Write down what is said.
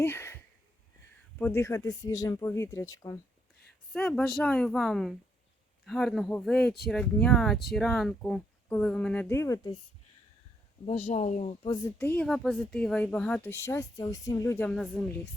Подихати свіжим повітрячком. Все, бажаю вам гарного вечора, дня чи ранку, коли ви мене дивитесь. Бажаю позитива, позитива і багато щастя усім людям на землі.